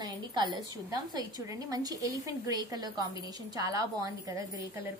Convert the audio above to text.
అండి కలర్స్ చూద్దాం. సో ఇది చూడండి, మంచి elephant grey colour combination, చాలా బాగుంది కదా గ్రే కలర్.